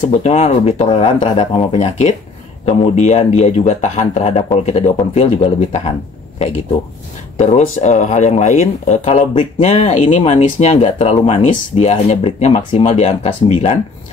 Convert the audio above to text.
Sebetulnya lebih toleran terhadap hama penyakit, kemudian dia juga tahan terhadap kalau kita di open field juga lebih tahan kayak gitu. Terus hal yang lain, kalau Brixnya ini manisnya nggak terlalu manis, dia hanya Brixnya maksimal di angka 9.